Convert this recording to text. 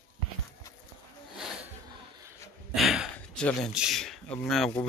चलें जी, अब मैं आपको।